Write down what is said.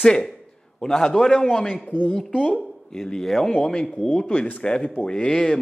C. O narrador é um homem culto, ele é um homem culto, ele escreve poemas,